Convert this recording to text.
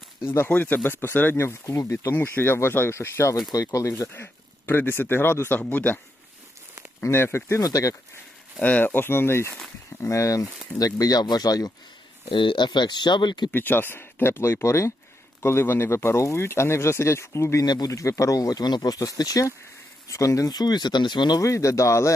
Знаходяться безпосередньо в клубі, тому що я вважаю, що щавелькою, коли вже при 10 градусах, буде неефективно, так як основний, якби я вважаю, ефект щавельки під час теплої пори, коли вони випаровують, а не вже сидять в клубі і не будуть випаровувати, воно просто стече, сконденсується, там десь воно вийде, да, але.